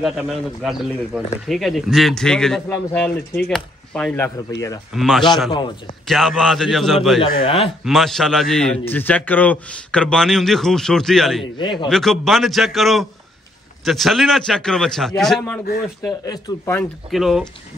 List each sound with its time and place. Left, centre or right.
0.0 s a man's voice: centre
7.4 s speech: left
7.8 s a man's voice: centre
11.5 s speech: centre
11.9 s a man's voice: centre
17.1 s a man's voice: centre